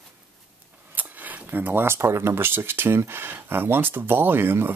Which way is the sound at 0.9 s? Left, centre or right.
Right.